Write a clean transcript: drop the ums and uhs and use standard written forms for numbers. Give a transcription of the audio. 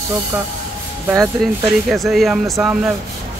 Shop का बेहतरीन तरीके से ये हमने सामने।